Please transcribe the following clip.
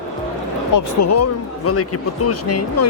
Обслуговуємо, великий, потужний. Ну.